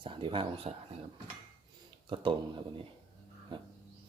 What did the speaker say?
35 องศานะครับ ก็ตรงครับตัวนี้ ครับ